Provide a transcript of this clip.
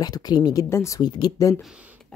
ريحته كريمي جدا، sweet جدا.